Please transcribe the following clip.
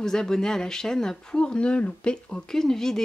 Vous abonner à la chaîne pour ne louper aucune vidéo.